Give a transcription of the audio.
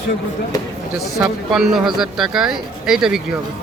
এটা 56,000 টাকায় এইটা বিক্রি হবে।